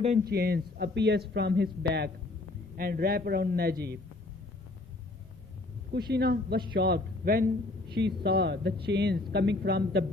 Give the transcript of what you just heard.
Golden chains appears from his back and wrap around Neji. Kushina was shocked when she saw the chains coming from the